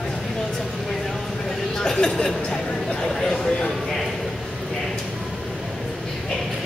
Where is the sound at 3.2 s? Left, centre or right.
Centre.